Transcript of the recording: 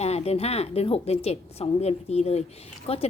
เดือน 5 เดือน 6 เดือน 7 2 เดือนพอดีเลย ก็จะ